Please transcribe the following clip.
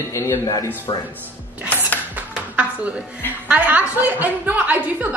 Any of Maddie's friends? Yes, absolutely. I actually, and no, I do feel bad.